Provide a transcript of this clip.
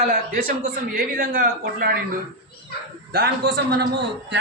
దేశం కోసం ఏ విధంగా కొట్లాడిండు, దానికోసం మనము.